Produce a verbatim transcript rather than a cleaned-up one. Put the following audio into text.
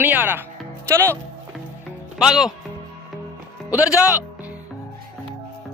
नहीं आ रहा, चलो भागो उधर जाओ।